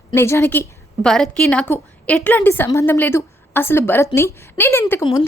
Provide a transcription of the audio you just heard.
నిజానికి భరత్కి నాకు ఎట్లాంటి సంబంధం లేదు. అసలు భరత్ని నేను ఇంతకు ముందు.